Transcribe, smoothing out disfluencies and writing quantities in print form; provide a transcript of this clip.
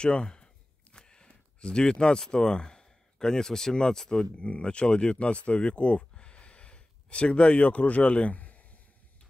Еще с 19-го, конец 18-го, начало 19 веков всегда ее окружали.